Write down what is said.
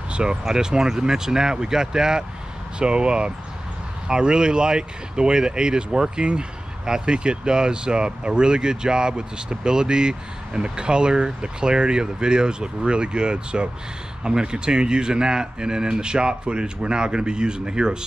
So I just wanted to mention that we got that. So I really like the way the 8 is working. I think it does a really good job with the stability and the color, the clarity of the videos look really good. So I'm going to continue using that. And then in the shop footage, we're now going to be using the Hero.